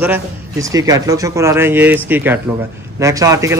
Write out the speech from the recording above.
है, इसकी catalogue show करा रहे हैं, ये इसकी कैटलॉग है। Next article.